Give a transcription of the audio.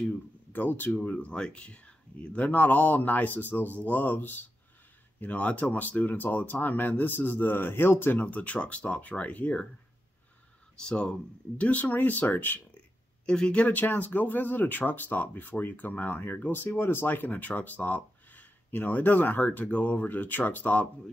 You go to, like, they're not all nice as those Loves. You know, I tell my students all the time, man, this is the Hilton of the truck stops right here. So do some research. If you get a chance, go visit a truck stop before you come out here. Go see what it's like in a truck stop. You know, it doesn't hurt to go over to the truck stop.